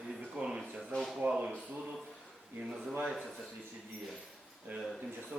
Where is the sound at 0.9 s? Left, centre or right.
Centre.